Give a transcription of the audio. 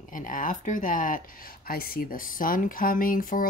And after that, I see the sun coming for a